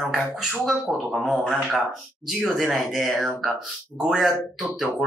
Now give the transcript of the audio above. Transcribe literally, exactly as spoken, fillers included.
あの、学校、小学校とかも、なんか、授業出ないで、なんか、ゴーヤ取って怒